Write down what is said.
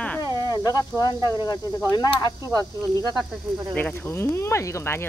그래, 너가 좋아한다 그래가지고 내가 얼마나 아끼고 아끼고 네가 갖다 준 거래. 내가 정말 이거 많이.